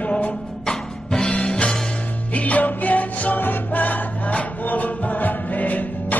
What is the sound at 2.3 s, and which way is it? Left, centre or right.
Music, left.